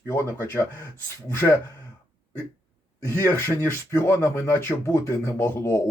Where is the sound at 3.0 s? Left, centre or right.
Left.